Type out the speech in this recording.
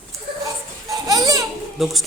50. 9.